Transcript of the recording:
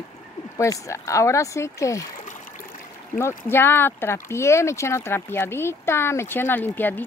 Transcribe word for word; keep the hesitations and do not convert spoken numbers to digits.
Pues ahora sí que no, ya trapié, me eché una trapeadita, me eché una limpiadita.